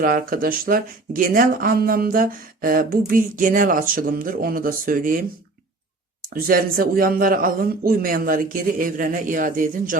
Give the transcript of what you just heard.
Arkadaşlar. Genel anlamda bu bir genel açılımdır. Onu da söyleyeyim. Üzerinize uyanları alın, uymayanları geri evrene iade edin.